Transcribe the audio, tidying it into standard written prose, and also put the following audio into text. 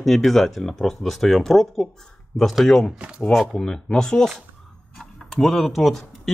Не обязательно, просто достаем пробку, достаем вакуумный насос, вот этот вот, и